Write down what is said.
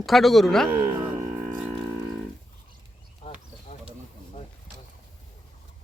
খাটো গরু না?